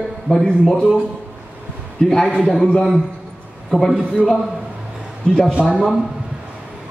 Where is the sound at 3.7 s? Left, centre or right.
Centre.